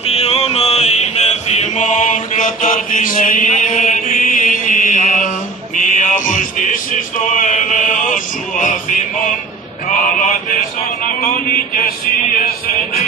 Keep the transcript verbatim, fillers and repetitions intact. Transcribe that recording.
Βιώνα είμαι θυμών κατά την επίνοια, μη αποστήσεις το έλεος σου αφημών, αλλά τες ανατολικές ίες.